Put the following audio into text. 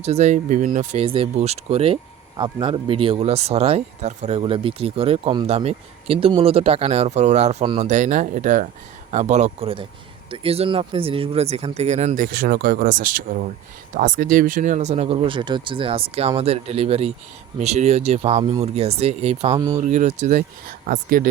হচ্ছে যে বিভিন্ন পেজে বুস্ট করে আপনার ভিডিওগুলো ছড়ায়, তারপরে এগুলো বিক্রি করে কম দামে, কিন্তু মূলত টাকা নেওয়ার পর ওরা আর পণ্য দেয় না, এটা ব্লক করে দেয়। তো এই জন্য আপনি জিনিসগুলো যেখান থেকে নেন দেখে শুনে ক্রয় করার চেষ্টা করবেন। তো আজকে যে বিষয় নিয়ে আলোচনা করবো সেটা হচ্ছে যে আজকে আমাদের ডেলিভারি মিশরীয় যে ফার্মি মুরগি আছে, এই ফার্মি মুরগির হচ্ছে যে আজকে।